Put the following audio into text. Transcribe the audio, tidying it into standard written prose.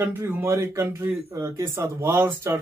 हमारे कंट्री के साथ वार स्टार्ट।